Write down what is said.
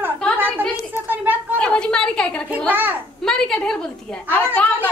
तनी से तनी बात करो। ए भौजी, मारी काय कर ठीक बा। मारी का ढेर बोलती है। अरे।